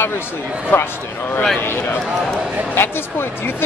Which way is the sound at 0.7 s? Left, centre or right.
Left.